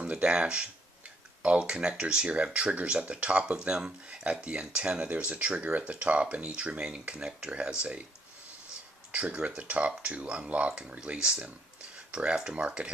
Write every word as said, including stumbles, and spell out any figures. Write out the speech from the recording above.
The dash. All connectors here have triggers at the top of them. At the antenna there's a trigger at the top, and each remaining connector has a trigger at the top to unlock and release them. For aftermarket